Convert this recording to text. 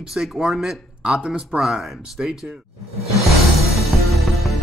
Keepsake ornament, Optimus Prime. Stay tuned.